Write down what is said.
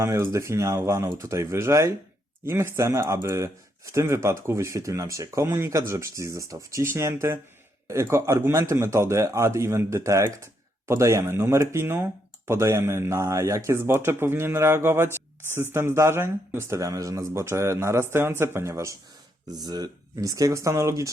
Mamy ją zdefiniowaną tutaj wyżej i my chcemy, aby w tym wypadku wyświetlił nam się komunikat, że przycisk został wciśnięty. Jako argumenty metody addEventDetect podajemy numer pinu, podajemy, na jakie zbocze powinien reagować system zdarzeń. Ustawiamy, że na zbocze narastające, ponieważ z niskiego stanu logicznego.